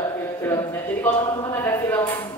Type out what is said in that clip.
Film-filmnya. Jadi kalau teman-teman ada film.